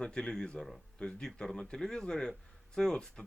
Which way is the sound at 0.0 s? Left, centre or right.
Centre.